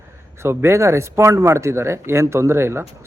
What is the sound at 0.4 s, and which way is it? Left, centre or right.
Speech, right.